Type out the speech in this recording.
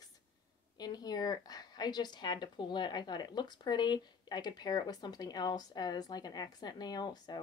In here. I just had to pull it. I thought it looks pretty. I could pair it with something else as like an accent nail. So.